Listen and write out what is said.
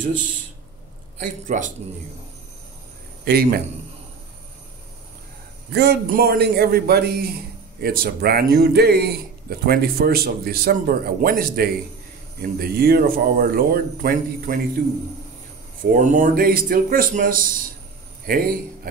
Jesus, I trust in you. Amen. Good morning, everybody. It's a brand new day, the 21st of December, a Wednesday, in the year of our Lord 2022. 4 more days till Christmas. Hey,